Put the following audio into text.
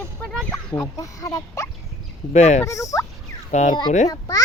ব্যাস, তারপরে।